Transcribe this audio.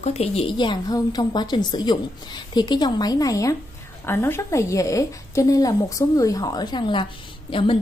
Có thể dễ dàng hơn trong quá trình sử dụng. Thì cái dòng máy này á, nó rất là dễ, cho nên là một số người hỏi rằng là mình.